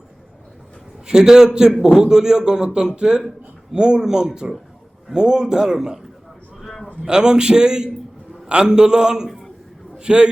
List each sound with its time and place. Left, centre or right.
1.0 s a man's voice: centre
6.6 s a sound: centre
7.0 s a man's voice: centre